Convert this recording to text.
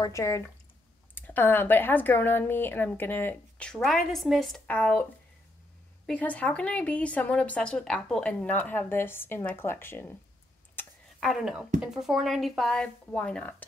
Orchard. But it has grown on me, and I'm gonna try this mist out because how can I be somewhat obsessed with apple and not have this in my collection? I don't know. And for $4.95, why not?